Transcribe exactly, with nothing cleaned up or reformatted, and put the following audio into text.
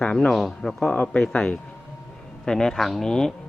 สามหน่อแล้วก็เอาไปใส่ ใส่ในถังนี้